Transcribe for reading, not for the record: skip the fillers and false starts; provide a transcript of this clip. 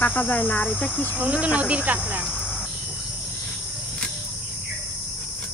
কাটা যায় না। আর এটা কি সুন্দর তো নদীর কাঁকড়া।